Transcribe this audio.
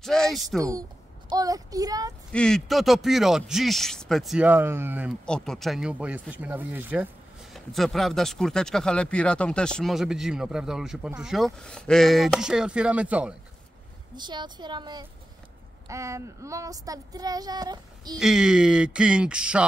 Cześć tu! Olek Pirat. I Toto Piro dziś w specjalnym otoczeniu, bo jesteśmy na wyjeździe. Co prawda w kurteczkach, ale piratom też może być zimno, prawda, Olusiu Ponczusiu? Dzisiaj otwieramy co, Olek? Dzisiaj otwieramy Monster Treasure i King Shark.